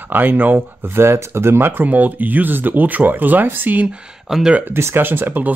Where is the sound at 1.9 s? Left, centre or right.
Right.